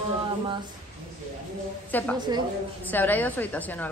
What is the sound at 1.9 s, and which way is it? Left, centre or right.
A woman's voice, centre.